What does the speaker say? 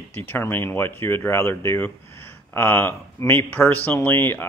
Determining what you would rather do. Me personally,